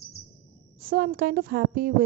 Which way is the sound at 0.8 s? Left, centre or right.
Right.